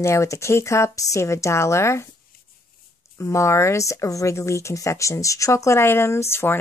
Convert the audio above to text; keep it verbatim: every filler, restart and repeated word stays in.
There with the K-Cups, save a dollar. Mars Wrigley Confections chocolate items, four.